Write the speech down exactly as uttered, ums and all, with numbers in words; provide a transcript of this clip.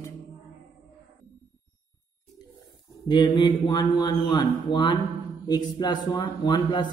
Determinant one one one one x plus one one plus.